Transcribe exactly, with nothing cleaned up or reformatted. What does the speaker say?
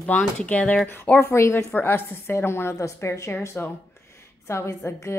Bond together, or for even for us to sit on one of those spare chairs. So it's always a good.